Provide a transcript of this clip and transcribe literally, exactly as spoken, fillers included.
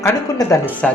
అనుకున్న దాన్ని.